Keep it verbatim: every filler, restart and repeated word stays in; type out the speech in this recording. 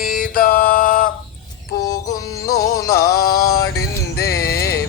ഇതാ പോകുന്നു നാടിന്റെ.